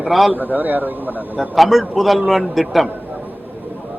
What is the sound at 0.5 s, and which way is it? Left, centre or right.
Speech, right.